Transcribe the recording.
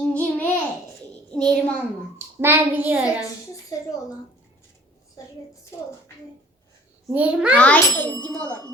İnci mi? Neriman mı? Ben biliyorum. Saçı sarı olan. Sarı ve kısa olan. Neriman. Hayır, Ezgi Mola.